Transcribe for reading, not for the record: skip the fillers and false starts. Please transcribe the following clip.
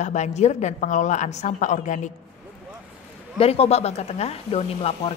Banjir dan pengelolaan sampah organik. Dari Kobak, Bangka Tengah, Doni melaporkan.